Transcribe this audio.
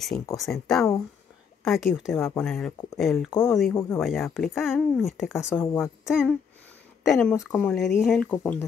Centavos. Aquí usted va a poner el código que vaya a aplicar. En este caso es WAC10. Tenemos, como le dije, el cupón de